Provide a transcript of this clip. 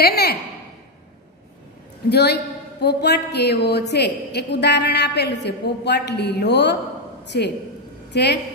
ને જોઈ, પોપટ કેવો છે? એક ઉદાહરણ આપેલું છે, પોપટ લીલો છે.